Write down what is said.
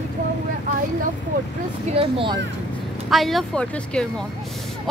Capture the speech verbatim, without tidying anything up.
लिखा हुआ है I love Fortress Square Mall, I love Fortress Square Mall.